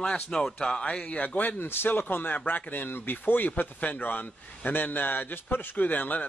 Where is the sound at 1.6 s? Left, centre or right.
Left.